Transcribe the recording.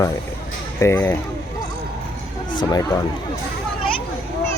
แต่สมัยก่อน